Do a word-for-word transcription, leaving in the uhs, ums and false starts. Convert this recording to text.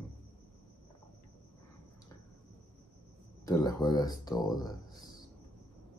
Te la juegas todas.